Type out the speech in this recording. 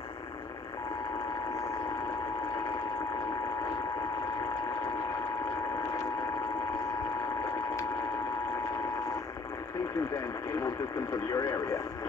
Stations and cable systems of your area.